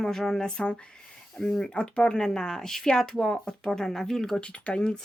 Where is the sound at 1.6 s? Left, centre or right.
Left.